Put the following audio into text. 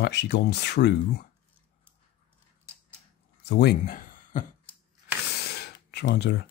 Actually gone through the wing. Trying to